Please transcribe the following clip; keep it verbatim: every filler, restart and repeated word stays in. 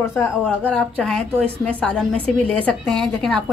थोड़ा सा, और अगर आप चाहें तो इसमें सालन में से भी ले सकते हैं, लेकिन आपको।